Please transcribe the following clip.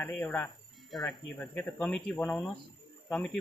एउटा के भन्छ क्या त, कमिटी बनाउनुहोस्, कमिटी।